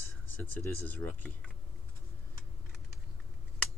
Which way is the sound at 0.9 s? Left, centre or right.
Left.